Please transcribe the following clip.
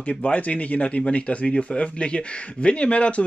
Gibt, weiß ich nicht, je nachdem, wenn ich das Video veröffentliche. Wenn ihr mehr dazu